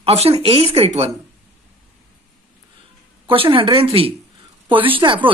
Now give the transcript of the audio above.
Option A is correct one. Question 103. Position approach.